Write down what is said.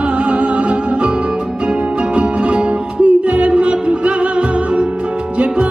De madrugada llegó.